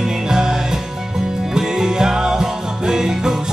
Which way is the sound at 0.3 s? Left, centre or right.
Centre.